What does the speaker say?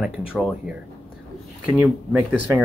Control here. Can you make this finger